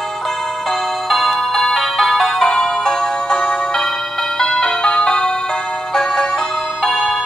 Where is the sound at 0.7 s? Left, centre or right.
Centre.